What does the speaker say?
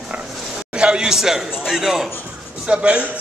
How are you, sir? How you doing? What's up, baby?